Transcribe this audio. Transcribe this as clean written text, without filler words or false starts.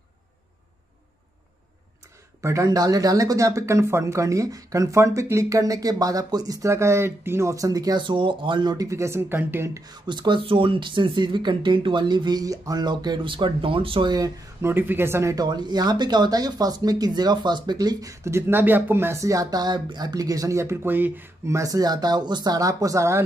Pattern डालने को यहाँ पे कंफर्म करनी है। कंफर्म पे क्लिक करने के बाद आपको इस तरह का तीन ऑप्शन दिखेगा, show all notification content, उसके बाद show sensitive content only भी अनलॉकेड, उसके बाद don't show notification at all. यहाँ पे क्या होता है कि फर्स्ट में कीजिएगा, फर्स्ट पे क्लिक, तो जितना भी आपको मैसेज आता है एप्लीकेशन या फिर कोई मैसेज आता है वो सारा आपको सारा।